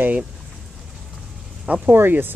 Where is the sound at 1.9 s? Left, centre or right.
Right.